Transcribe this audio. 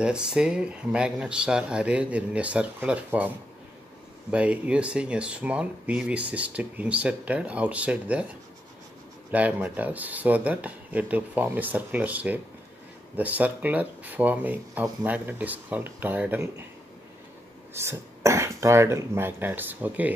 The same magnets are arranged in a circular form by using a small PVC strip inserted outside the diameter so that it will form a circular shape. The circular forming of magnet is called toroidal magnets. Okay.